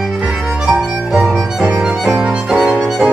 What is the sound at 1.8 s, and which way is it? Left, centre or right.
Music, centre.